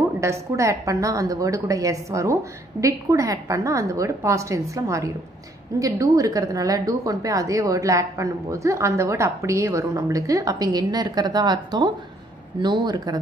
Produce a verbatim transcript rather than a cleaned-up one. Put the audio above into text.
டஸ் கூட ஆட் பண்ணால் அந்த வேர்டு கூட எஸ் வரும். டிட் கூட ஆட் பண்ணால் அந்த வேர்டு பாஸ்ட் டென்ஸில் மாறிடும். இங்கே டூ இருக்கிறதுனால டூ கொண்டு போய் அதே வேர்டில் ஆட் பண்ணும்போது அந்த வேர்டு அப்படியே வரும் நம்மளுக்கு. அப்போ இங்கே என்ன இருக்கிறதா அர்த்தம்? நோ இருக்கிறதா.